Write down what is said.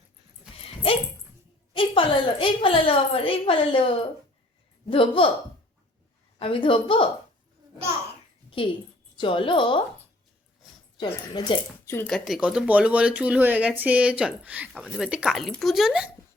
এই এই পালালো, এই পালালো, আবার এই পালালো। ধোবো আমি, ধোবো কি? চলো চলো আমরা যাই চুল কাটতে। কত বড় বড় চুল হয়ে গেছে। চলো, আমাদের বাড়িতে কালী পুজো না।